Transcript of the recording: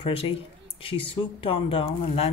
Pretty. She swooped on down and landed.